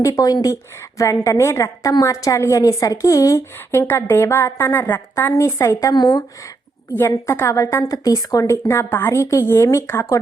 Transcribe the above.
నిండిపోయింది, వెంటనే రక్తం మార్చాలి అనేసరికి ఇంకా దేవా తన రక్తాన్ని సైతము ఎంత కావాలంటే అంత తీసుకోండి, నా భార్యకి ఏమీ కాకూడదు.